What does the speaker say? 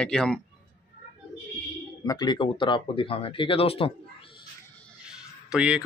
कि हम नकली कबूतर आपको दिखावें। ठीक है दोस्तों, तो ये।